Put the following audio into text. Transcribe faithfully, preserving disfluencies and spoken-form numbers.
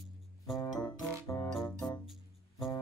(no speech)